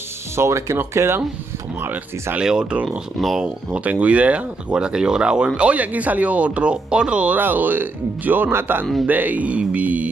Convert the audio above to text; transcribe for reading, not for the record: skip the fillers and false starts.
Sobres que nos quedan. Vamos a ver si sale otro. No tengo idea. Recuerda que yo grabo en... Oye, aquí salió otro. Otro dorado. Jonathan Davis.